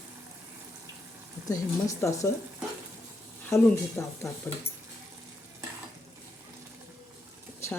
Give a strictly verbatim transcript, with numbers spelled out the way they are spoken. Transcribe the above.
आता हे मस्त असं हलवून घेत आहोत आपण. छान.